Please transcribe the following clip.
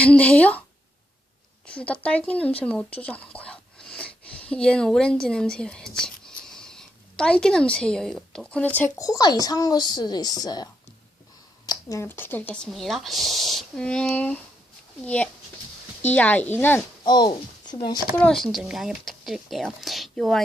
근데요? 둘 다 딸기 냄새면 어쩌자는 거야. 얘는 오렌지 냄새여야지. 딸기 냄새예요, 이것도. 근데 제 코가 이상한 걸 수도 있어요. 양해 부탁드리겠습니다. 이 아이는, 주변 시끄러우신 점 양해 부탁드릴게요. 이 아이.